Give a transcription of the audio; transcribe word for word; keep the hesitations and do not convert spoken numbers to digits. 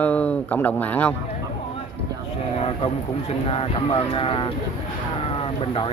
Cộng đồng mạng không? Cũng cũng xin cảm ơn bên đội.